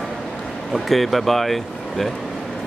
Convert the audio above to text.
Okay, bye-bye. There.